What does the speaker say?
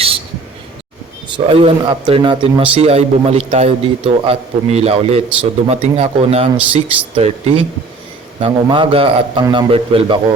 So ayun, after natin ma-CI, bumalik tayo dito at pumila ulit. So dumating ako ng 6:30 ng umaga at pang number 12 ako.